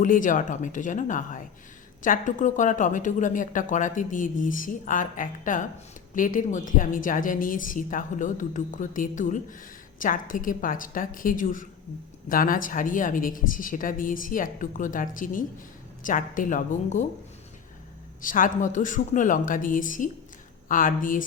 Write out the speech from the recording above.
গলে যাওয়া টমেটো যেন না হয়। 4 টুকরো করা টমেটোগুলো আমি একটা কড়াতে দিয়ে দিয়েছি। আর একটা প্লেটের মধ্যে আমি যা যা নিয়েছি তা হলো 2 টুকরো তেঁতুল, 4 থেকে 5টা খেজুর দানা ছাড়িয়ে আমি রেখেছি সেটা দিয়েছি, 1 টুকরো দারচিনি, 4টে লবঙ্গ, স্বাদ মতো শুকনো লঙ্কা দিয়েছি, আর দিয়েছি।